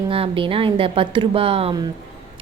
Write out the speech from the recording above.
அப்படின்னா இந்த 10 ரூபா.